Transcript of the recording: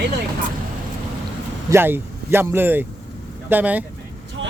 ได้เลยค่ะ ใหญ่ยำเลย ได้ไหม ชอบ